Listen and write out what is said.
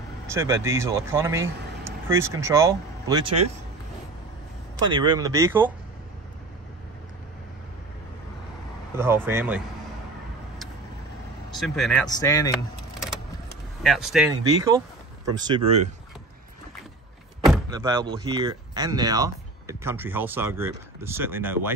Turbo diesel economy, cruise control, Bluetooth, plenty of room in the vehicle for the whole family. Simply an outstanding, outstanding vehicle from Subaru. And available here and now at Country Wholesale Group. There's certainly no wait.